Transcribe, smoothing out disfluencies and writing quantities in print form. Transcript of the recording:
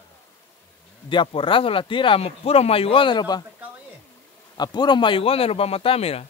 De a porrazo la tira, a puros mayugones los va. A puros mayugones los va a matar, mira.